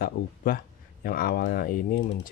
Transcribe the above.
Ubah yang awalnya ini.